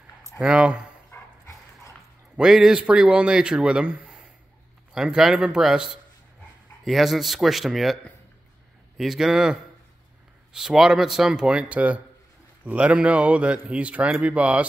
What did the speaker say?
Now, Wade is pretty well-natured with him. I'm kind of impressed. He hasn't squished him yet. He's going to swat him at some point to let him know that he's trying to be boss.